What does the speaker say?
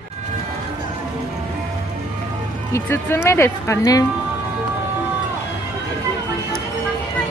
5つ目ですかね。